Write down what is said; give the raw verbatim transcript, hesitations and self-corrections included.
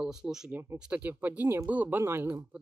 С лошади. Кстати, падение было банальным.